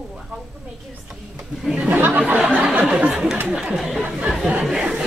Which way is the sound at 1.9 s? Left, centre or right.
Right.